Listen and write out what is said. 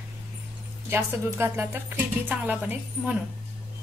जास्त दूध घातला तर क्रीमी चांगला बनेल म्हणून.